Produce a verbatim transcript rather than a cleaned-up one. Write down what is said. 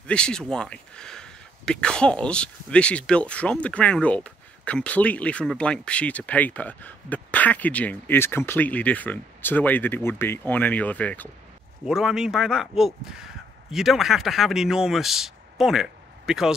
This is why. Because this is built from the ground up, completely from a blank sheet of paper, the packaging is completely different to the way that it would be on any other vehicle. What do I mean by that? Well, you don't have to have an enormous bonnet, because